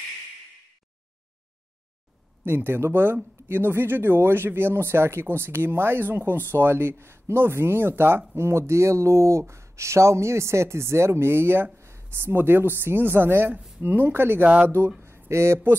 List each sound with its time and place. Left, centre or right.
2.4 s speech: right
8.4 s speech: right
15.0 s a sound: right